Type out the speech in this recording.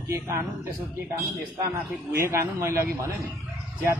के कानुन, त्यसो के कानुन, यस्ता नाथे गुहे कानुन मैले अघि भने नि। चिया।